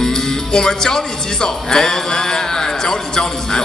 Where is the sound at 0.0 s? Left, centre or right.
Centre.